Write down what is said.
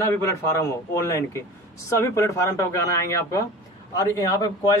भी प्लेटफार्म हो ऑनलाइन के सभी प्लेटफार्म पे गाना आएंगे आपका। और यहाँ पे।